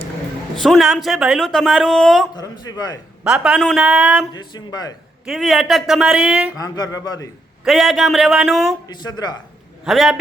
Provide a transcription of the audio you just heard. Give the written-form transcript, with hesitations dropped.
શું નામ છે ભૈલું તમારું? ધરમસિંહભાઈ. બાપાનું નામ? જયસિંહભાઈ. કેવી અટક તમારી? કાંકર રબારી. કયા ગામ રહેવાનું? ઈસદરા. હવે આ.